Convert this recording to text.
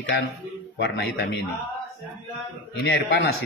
Warna hitam ini. Ini air panas.